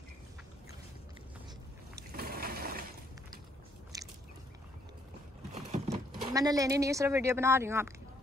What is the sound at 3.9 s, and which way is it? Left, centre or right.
Biting, centre.